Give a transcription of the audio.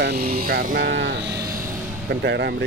Dan karena ten daerah.